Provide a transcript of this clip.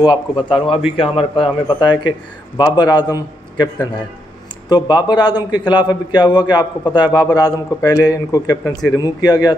वो आपको बता रहा हूँ। अभी क्या हमारे पास, हमें पता है कि बाबर आज़म कैप्टन है। तो बाबर आज़म के ख़िलाफ़ अभी क्या हुआ कि आपको पता है बाबर आज़म को पहले इनको कैप्टन से रिमूव किया गया।